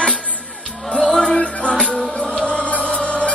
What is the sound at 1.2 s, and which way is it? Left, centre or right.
Music, left.